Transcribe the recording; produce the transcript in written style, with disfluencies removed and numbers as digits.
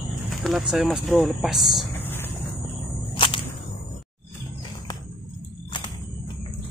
Telat saya Mas Bro, lepas.